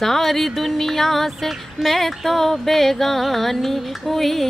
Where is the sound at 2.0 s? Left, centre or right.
Centre.